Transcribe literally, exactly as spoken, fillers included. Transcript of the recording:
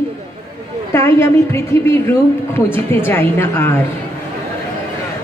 তাই আমি পৃথিবীর রূপ খুঁজিতে যাই না আর।